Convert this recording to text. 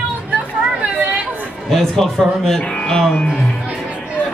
The Firmament. Yeah, it's called Firmament.